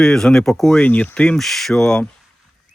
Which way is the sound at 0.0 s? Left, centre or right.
Centre.